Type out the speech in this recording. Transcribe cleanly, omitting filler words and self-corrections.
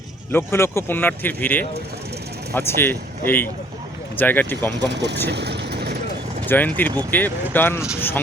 লক্ষ লক্ষ পুণ্যার্থীর ভিড়ে আজকে এই জায়গাটি গমগম করছে। জয়ন্তীর বুকে ভুটান।